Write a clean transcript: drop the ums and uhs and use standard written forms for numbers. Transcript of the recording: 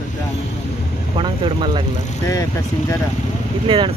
कोणाक चड मार लागला? ते पॅसेंजरा. कितले जाण?